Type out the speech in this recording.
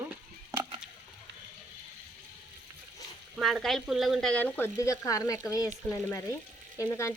మామిడికాయలు పుల్లగా ఉంటాయి కానీ కొద్దిగా కారం ఎక్కువే వేసుకున్నాను మరి, ఎందుకంటే.